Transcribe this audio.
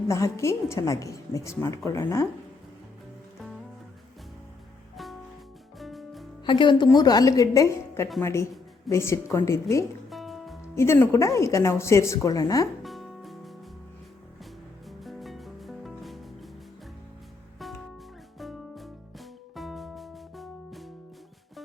ಹಾಕಿ ಚೆನ್ನಾಗಿ ಮಿಕ್ಸ್ ಮಾಡ್ಕೊಳ್ಳೋಣ. ಹಾಗೆ ಒಂದು 3 ಆಲೂಗೆಡ್ಡೆ ಕಟ್ ಮಾಡಿ ಬೇಯಿಸಿಟ್ಕೊಂಡಿದ್ವಿ, ಇದನ್ನು ಕೂಡ ಈಗ ನಾವು ಸೇರಿಸ್ಕೊಳ್ಳೋಣ.